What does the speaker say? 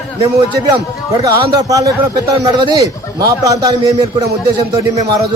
మేము చెప్పాం, కొడుకు ఆంధ్ర పాలకుల పెత్తనం నడవది, మా ప్రాంతాన్ని మేము ఏర్కొనే ఉద్దేశంతో మేము ఆ రోజు.